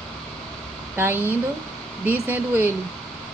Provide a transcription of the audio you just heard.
Tá indo, dizendo ele.